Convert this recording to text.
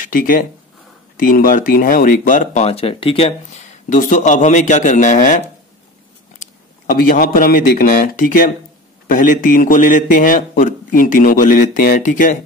ठीक है, 3 बार 3 है और 1 बार 5 है। ठीक है दोस्तों, अब हमें क्या करना है, अब यहां पर हमें देखना है। ठीक है, पहले 3 को ले लेते हैं और इन तीनों को ले लेते हैं। ठीक है,